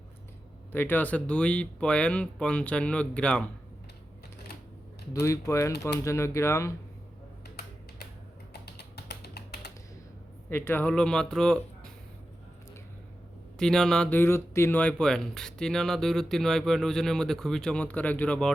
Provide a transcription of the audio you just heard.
তো এটা আছে 2.55 গ্রাম, 2.55 গ্রাম। এটা হলো মাত্র 3 আনা 2 রত্তি 9 পয়েন্ট, 3 আনা 2 রত্তি 9 পয়েন্ট ওজনের মধ্যে খুবই চমৎকার এক জোড়া।